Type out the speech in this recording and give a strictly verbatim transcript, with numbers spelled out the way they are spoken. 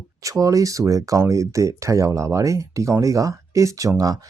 ချောလေးဆိုတဲ့ကောင်လေးအသစ်ထပ်ရောက်လာပါတယ်။ဒီကောင်လေးက Ace John က။